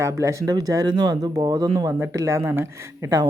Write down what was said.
അഭിലാഷിന്റെ വിചാരമൊന്നും അത് ബോധമൊന്നും വന്നിട്ടില്ല എന്നാണ് കേട്ടോ.